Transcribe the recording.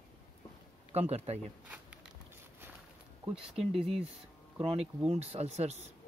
कम करता है ये। कुछ skin disease, chronic wounds, ulcers।